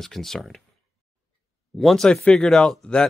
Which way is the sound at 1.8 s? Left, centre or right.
Centre.